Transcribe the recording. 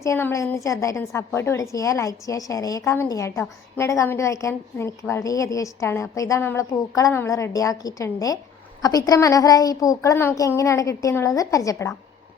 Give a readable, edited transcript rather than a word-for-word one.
നമ്മളൊന്ന് ചെറുതായിട്ടൊന്ന് സപ്പോർട്ട് കൂടെ ചെയ്യുക, ലൈക്ക് ചെയ്യുക, ഷെയർ ചെയ്യുക, കമൻറ്റ് ചെയ്യുക കേട്ടോ. നിങ്ങളുടെ കമൻറ്റ് വായിക്കാൻ എനിക്ക് വളരെയധികം ഇഷ്ടമാണ്. അപ്പോൾ ഇതാണ് നമ്മളെ പൂക്കളം നമ്മൾ റെഡിയാക്കിയിട്ടുണ്ട്. അപ്പോൾ ഇത്ര മനോഹരമായ ഈ പൂക്കളം നമുക്ക് എങ്ങനെയാണ് കിട്ടിയെന്നുള്ളത് പരിചയപ്പെടാം.